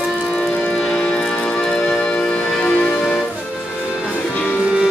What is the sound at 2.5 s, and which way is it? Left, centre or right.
Music, centre.